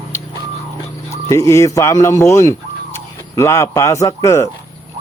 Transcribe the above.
ทีอีฟาร์มลำพูน ล่าปลาซักเกอร์